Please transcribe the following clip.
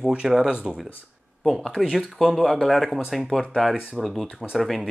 Vou tirar as dúvidas. Bom, acredito que quando a galera começar a importar esse produto e começar a vender